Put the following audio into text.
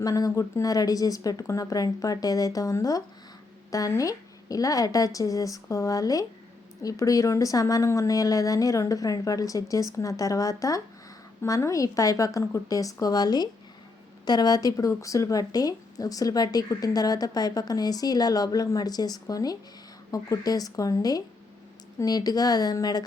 మనం కుట్టిన రెడీ చేసి పెట్టుకున్న ఫ్రంట్ పార్ట్ ఏదైతే ఉందో దాన్ని ఇలా అటాచ్ చేసేసుకోవాలి. ఇప్పుడు ఈ రెండు సమానంగా ఉన్నాయా లేదా అని రెండు ఫ్రంట్ పార్ట్లు చెక్ చేసుకున్న తర్వాత మనం ఈ పై పక్కన కుట్టేసుకోవాలి. తర్వాత ఇప్పుడు ఉక్సులు పట్టి కుట్టిన తర్వాత పై పక్కన వేసి ఇలా లోపలికి మడిచేసుకొని ఒక కుట్టేసుకోండి నీట్గా. మెడ.